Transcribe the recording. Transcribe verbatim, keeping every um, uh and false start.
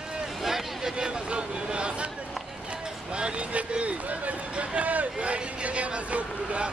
Sliding.